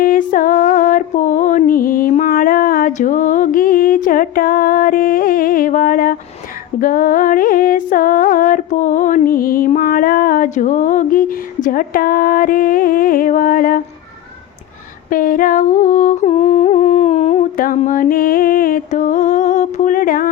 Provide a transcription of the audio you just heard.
સર્પોની માળા જોગી જટારે વાળા, ગળે સર્પોની માળા જોગી જટારે વાળા. પહેરાવું હું તમને તો ફૂલડા.